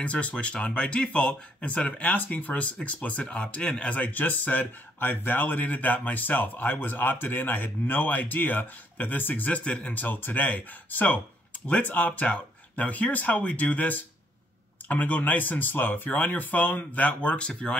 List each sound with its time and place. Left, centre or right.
0.0 s speech: left